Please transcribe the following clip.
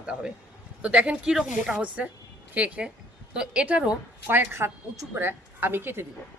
হবে। তো দেখেন কীরকম মোটা হচ্ছে খেয়ে খেয়ে। তো এটারও কয়েক হাত উঁচু করে আমি কেটে দিব।